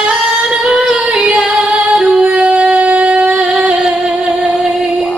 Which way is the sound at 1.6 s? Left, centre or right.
Centre.